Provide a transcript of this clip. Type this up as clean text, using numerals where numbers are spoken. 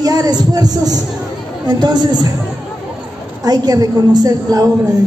Esfuerzos, entonces hay que reconocer la obra de